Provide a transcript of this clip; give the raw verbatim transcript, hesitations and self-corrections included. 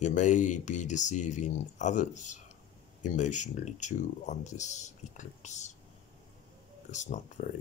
You may be deceiving others emotionally too on this eclipse. It's not very